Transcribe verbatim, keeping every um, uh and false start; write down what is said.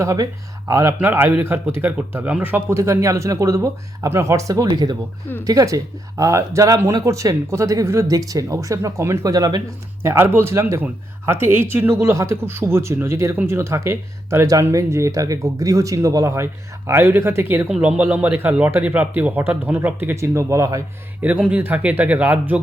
হবে আর আপনার আয়ুরেখার প্রতিকার করতে হবে। আমরা সব প্রতিকার নিয়ে আলোচনা করে দেবো, আপনার হোয়াটসঅ্যাপেও লিখে দেবো, ঠিক আছে? আর যারা মনে করছেন কোথা থেকে ভিডিও দেখছেন, অবশ্যই আপনার কমেন্ট করে জানাবেন। হ্যাঁ, আর বলছিলাম দেখুন, হাতে এই চিহ্নগুলো হাতে খুব শুভ চিহ্ন। যদি এরকম চিহ্ন থাকে তাহলে জানবেন যে এটাকে গৃহ চিহ্ন বলা হয়। আয়ুরেখা থেকে এরকম লম্বা লম্বা রেখা লটারি প্রাপ্তি বা হঠাৎ ধনপ্রাপ্তিকে চিহ্ন বলা হয়। এরকম যদি থাকে এটাকে রাজযোগ।